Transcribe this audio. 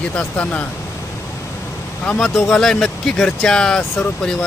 घेत असताना आम्हा दोघाला नक्की घरच्या सर्व परिवार.